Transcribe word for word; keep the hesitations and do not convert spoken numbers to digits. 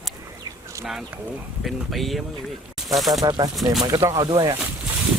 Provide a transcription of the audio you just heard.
นานโอ้เป็นปีมั้งพี่ ไปไปไปไปเนี่ยมันก็ต้องเอาด้วยอ่ะ